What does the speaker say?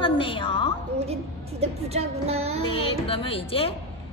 네요. 우리 둘 다 부자구나. 네, 그러면 이제.